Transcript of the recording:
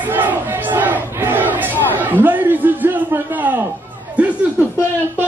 Ladies and gentlemen, now, this is the fan.